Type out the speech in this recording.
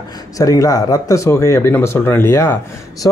சரிங்களா? ரத்த சோகை அப்படின்னு நம்ம சொல்கிறோம் இல்லையா? ஸோ